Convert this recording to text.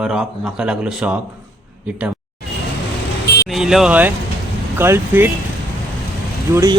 Of, माका लागलो shock इटा. इलो हय कल्ट फिट जुडिओ.